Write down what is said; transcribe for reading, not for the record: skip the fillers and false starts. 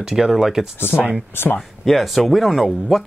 Together like it's the same. Smart. Yeah, so we don't know what